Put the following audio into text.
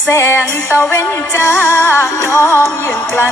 แสงตะเว็นจ้า น้องยืนกลั้